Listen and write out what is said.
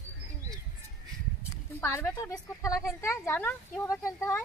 তুমি পারবে তো বিস্কুট খেলা খেলতে? জানো কিভাবে খেলতে হয়?